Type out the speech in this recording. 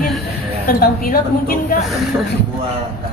Tentang pilot mungkin, Kak? Sebuah.